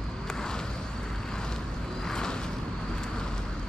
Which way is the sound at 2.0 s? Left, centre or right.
Centre.